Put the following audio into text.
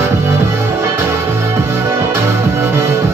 (no speech)